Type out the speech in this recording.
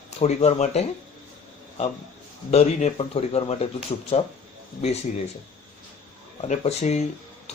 થોડીક વાર માટે આમ ડરીને પણ થોડીક વાર માટે તું ચૂપચાપ બેસી રહે છે અને પછી.